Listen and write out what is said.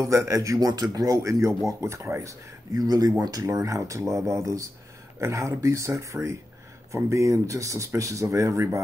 That as you want to grow in your walk with Christ, you really want to learn how to love others and how to be set free from being just suspicious of everybody.